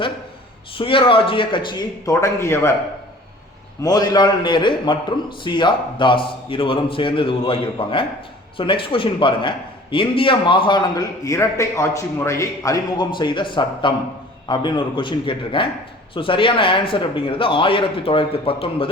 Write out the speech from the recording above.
சுயராஜ்ய கட்சியை தொடங்கியவர் மோதிலால் நேரு மற்றும் CR Das இருவரும் சேர்ந்து இது உருவாக்கியிருப்பாங்க. So next question பாருங்க. இந்திய மாகாணங்கள் இரட்டை ஆட்சி முறையை அறிமுகம் செய்த சட்டம் அப்படின்னு ஒரு கொஸ்டின் கேட்டிருக்கேன். ஸோ சரியான ஆன்சர் அப்படிங்கிறது 1919.